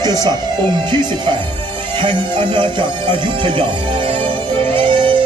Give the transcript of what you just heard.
กษัตริย์องค์ที่ 18 แห่งอาณาจักรอยุธยา